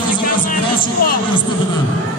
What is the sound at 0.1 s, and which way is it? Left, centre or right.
Music, left.